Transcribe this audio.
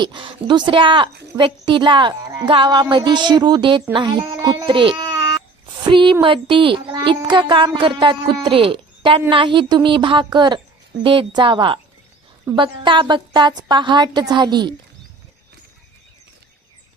दुसऱ्या व्यक्तीला गावामध्ये शिरू देत नाहीत कुत्रे. फ्रीमध्ये इतकं काम करतात कुत्रे, त्यांनाही तुम्ही भाकर देत जावा. बघता बघताच पहाट झाली.